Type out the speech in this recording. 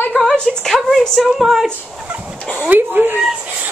My gosh, it's covering so much. We really.